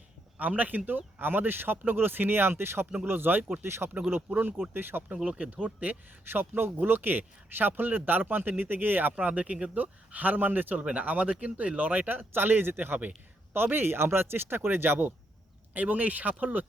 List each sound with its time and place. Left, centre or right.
0.3 s speech: right
0.9 s speech: right
3.1 s speech: right
5.0 s speech: right
6.2 s speech: right
9.1 s speech: right
10.8 s speech: right
12.0 s speech: right
13.5 s speech: right
15.7 s speech: right